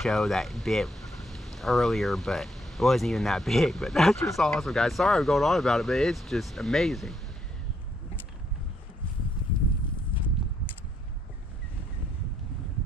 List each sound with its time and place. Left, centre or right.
0.0 s speech: centre